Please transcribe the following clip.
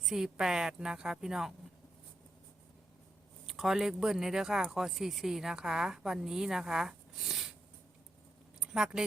48 นะคะ พี่น้อง ขอเลขเบิ้ลในเด้อค่ะ ขอ44นะคะ วันนี้นะคะ มักเลข